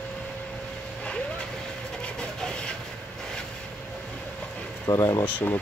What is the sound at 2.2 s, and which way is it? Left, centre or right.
Train, centre.